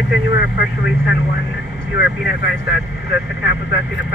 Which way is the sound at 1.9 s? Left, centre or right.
Centre.